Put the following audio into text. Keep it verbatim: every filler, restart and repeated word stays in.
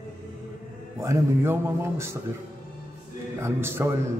وأنا من يوم ما مستقر على المستوى.